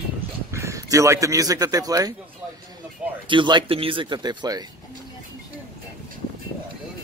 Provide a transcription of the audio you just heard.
Do you like the music that they play? Do you like the music that they play? I mean, yes, I'm sure.